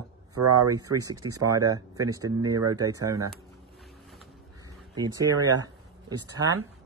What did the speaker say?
Ferrari 360 Spider finished in Nero Daytona. The interior is tan.